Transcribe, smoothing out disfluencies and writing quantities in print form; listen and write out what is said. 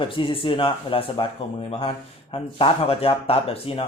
ບຊີ້ຊື່ໆເນາະ ເວລາສະບັດຂໍ້ມືບໍ່ຫັ້ນ ຫັ້ນຕັດເຮົາກໍຈັບຕັດແບບຊີ້ເນາະ.